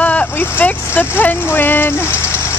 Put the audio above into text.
We fixed the penguin.